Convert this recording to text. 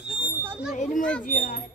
Elim acıyor.